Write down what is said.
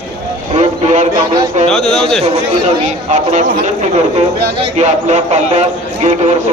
Shri PR Kamble sir जाऊ दे, जाऊ दे. यांच्या वतीनं मी आपणास विनंती करतो की आपल्या पाल्यास गेटवर.